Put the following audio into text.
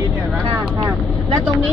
เนี่ยนะ ค่ะค่ะ และตรงนี้